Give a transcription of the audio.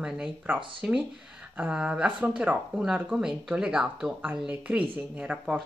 Nei prossimi affronterò un argomento legato alle crisi nei rapporti.